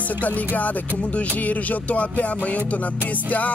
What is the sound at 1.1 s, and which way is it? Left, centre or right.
Music, left.